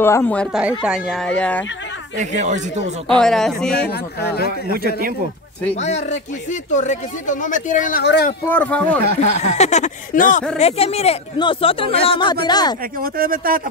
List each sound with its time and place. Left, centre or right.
0.0 s speech: centre
2.1 s speech: right
3.2 s speech: centre
5.8 s speech: left
8.0 s speech: left
8.5 s speech: centre
9.4 s speech: left
13.0 s speech: right